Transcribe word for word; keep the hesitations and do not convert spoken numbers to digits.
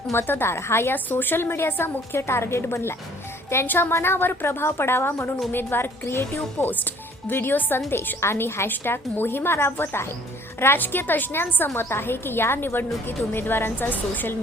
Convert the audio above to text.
मतदार हा या सोशल मीडियाचा मुख्य टार्गेट बनलाय. त्यांच्या मनावर प्रभाव पडावा म्हणून उमेदवार creative post, video संदेश आणि हॅशटॅग मोहिमा राबवत आहे. राजकीय तज्ज्ञांचं मत आहे की या निवडणुकीत उमेदवारांचा सोशल.